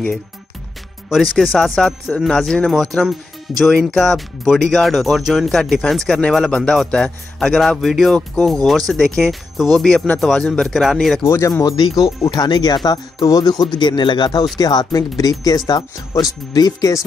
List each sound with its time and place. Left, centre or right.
1.1 s a man's voice: centre
11.2 s speech: left
11.7 s speech: left
14.6 s speech: left
16.5 s speech: left